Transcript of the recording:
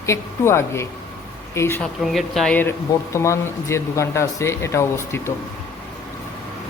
একটু আগে এই সাত রঙের চায়ের বর্তমান যে দোকানটা আছে এটা অবস্থিত।